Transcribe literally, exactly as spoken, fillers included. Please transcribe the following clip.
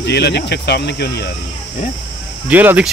Jail अधीक्षक सामने क्यों नहीं आ रही है? जेल अधीक्षक।